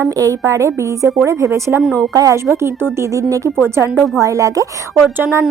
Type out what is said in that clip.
এই পারে ব্রিজে করে ভেবেছিলাম নৌকায় আসবো, কিন্তু দিদির নাকি প্রচণ্ড ভয় লাগে, ওর জন্য আর।